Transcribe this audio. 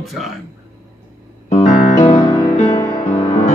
Time.